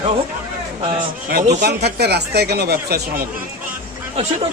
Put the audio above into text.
হোক। মানে দোকান থাকতে রাস্তায় কেন ব্যবসার সামগ্রী? সেটা।